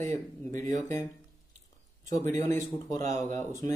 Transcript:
ये वीडियो के जो वीडियो नहीं शूट हो रहा होगा उसमें।